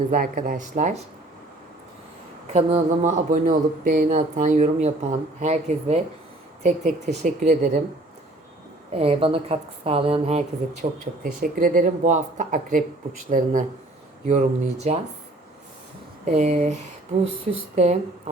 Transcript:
Arkadaşlar. Kanalıma abone olup beğeni atan, yorum yapan herkese tek tek teşekkür ederim. Bana katkı sağlayan herkese çok çok teşekkür ederim. Bu hafta akrep burçlarını yorumlayacağız. Bu süs de